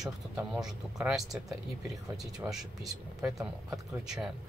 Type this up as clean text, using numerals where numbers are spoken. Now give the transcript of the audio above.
Еще кто-то может украсть это и перехватить ваши письма. Поэтому отключаем.